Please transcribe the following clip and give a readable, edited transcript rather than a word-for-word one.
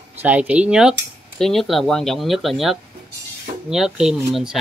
Xài kỹ nhớt, thứ nhất là quan trọng nhất là nhớt. Nhớt khi mà mình xài.